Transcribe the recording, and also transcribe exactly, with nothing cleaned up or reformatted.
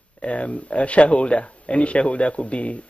um, a shareholder. Any shareholder could be.